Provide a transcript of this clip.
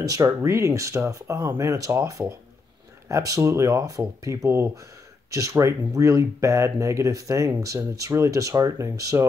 And start reading stuff. Oh man, it's awful. Absolutely awful. People just writing really bad negative things, and it's really disheartening. So.